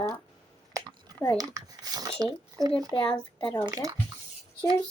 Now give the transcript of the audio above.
Böyle şey. Böyle beyazlıklar olacak. Şimdi.